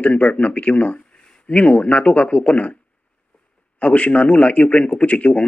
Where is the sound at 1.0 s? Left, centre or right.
Left.